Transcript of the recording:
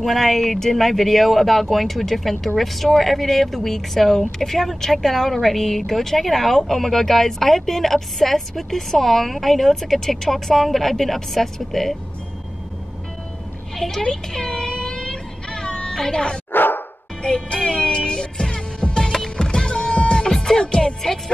When I did my video about going to a different thrift store every day of the week, so if you haven't checked that out already, go check it out. Oh my god, guys, I have been obsessed with this song. I know it's like a TikTok song, but I've been obsessed with it. Hey, Daddy Kane. I got hey, hey. I'm still getting text.